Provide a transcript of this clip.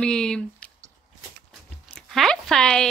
Me. High five.